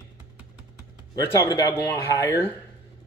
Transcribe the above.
We're talking about going higher.